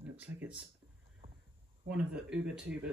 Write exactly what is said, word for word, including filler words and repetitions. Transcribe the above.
Looks like it's one of the Ubotubers.